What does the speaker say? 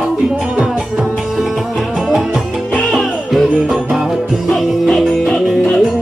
Beureun hati.